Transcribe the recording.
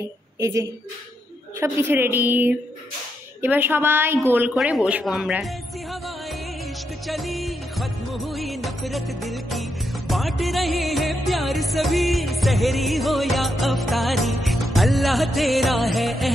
এই যে সব কিছু রেডি, এবার সবাই গোল করে বসবো আমরা। ऐसी हवाएं इश्क चली, खत्म हुई नफरत दिल की, बांट रहे हैं प्यार सभी, सहरी हो या अफ्तारी, अल्लाह तेरा है।